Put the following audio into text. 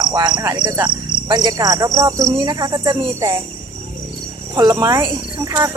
วางนะคะนี่ก็จะบรรยากาศรอบๆตรงนี้นะคะ ก็จะมีแต่ ผลไม้ข้างๆ